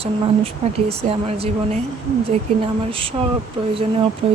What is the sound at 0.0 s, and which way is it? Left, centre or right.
Speech, centre.